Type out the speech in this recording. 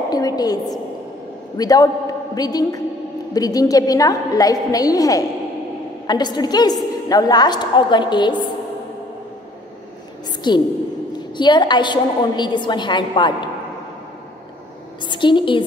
Activities. Without breathing, breathing के बिना life नहीं है. Understood, kids? Now last organ is skin. Here I shown only this one hand part. Skin is